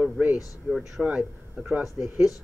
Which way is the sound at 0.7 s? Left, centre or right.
Centre.